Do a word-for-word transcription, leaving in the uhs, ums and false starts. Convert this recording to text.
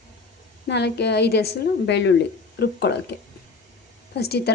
ನಾಲ್ಕು ಐದು ಎಸಳು ಬೆಳ್ಳುಳ್ಳಿ ರುಬ್ಕೊಳ್ಳೋಕ್ಕೆ. ಫಸ್ಟ್ ಈ ಥರ.